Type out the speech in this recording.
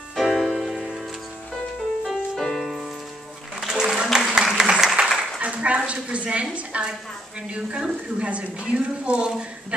I'm proud to present Catherine Newcomb, who has a beautiful